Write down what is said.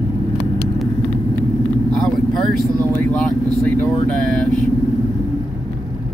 I would personally like to see DoorDash.